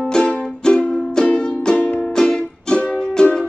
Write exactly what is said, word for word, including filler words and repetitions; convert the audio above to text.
(no speech)